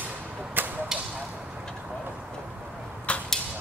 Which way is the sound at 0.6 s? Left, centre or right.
Right.